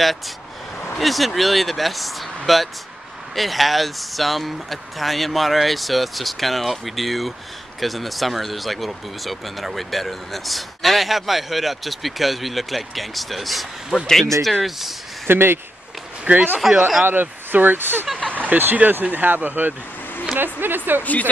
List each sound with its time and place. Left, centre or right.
0.9 s speech: centre
14.0 s speech: centre
15.2 s speech: right
16.3 s speech: right
16.6 s speech: centre
17.0 s speech: right
18.3 s speech: right
21.0 s speech: left